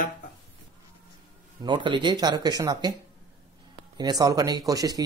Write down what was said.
Note कर लीजिए चारों क्वेश्चन आपके, इन्हें सॉल्व करने की कोशिश की।